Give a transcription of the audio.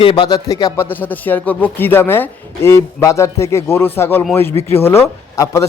এই বাজার থেকে আপনাদের সাথে শেয়ার করব কি দামে এই বাজার থেকে গরু, ছাগল, মহিষ বিক্রি হলো আপনাদের।